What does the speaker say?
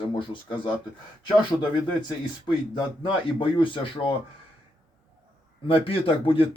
Можу сказати. Чашу доведеться испить до дна, і боюся, що напиток буде.